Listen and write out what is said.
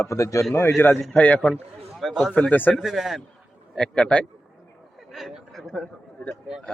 আপনাদের জন্য। এই যে রাজীব ভাই এখন কোপ ফেলতেছেন এক কাটায়।